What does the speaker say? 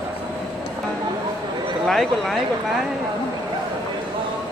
กดไลค์กดไลค์กดไลค์